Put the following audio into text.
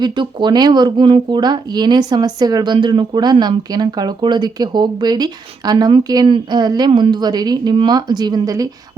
ಬಿಟ್ಟು ಕೊನೆವರೆಗೂ ಕೂಡ ಏನೇ ಸಮಸ್ಯೆಗಳು ಬಂದ್ರೂ ಕೂಡ ನಂಬಿಕೆನ ಕಳ್ಕೊಳ್ಳೋದಕ್ಕೆ ಹೋಗಬೇಡಿ. ಆ ನಂಬಿಕೆಯಲ್ಲೇ ಮುಂದುವರಿರಿ. ನಿಮ್ಮ ಜೀವನದಲ್ಲಿ.